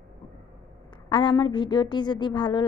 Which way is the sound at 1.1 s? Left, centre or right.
Centre.